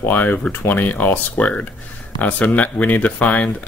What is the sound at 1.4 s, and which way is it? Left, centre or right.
Speech, centre.